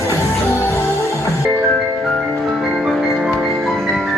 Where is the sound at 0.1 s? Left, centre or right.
Left.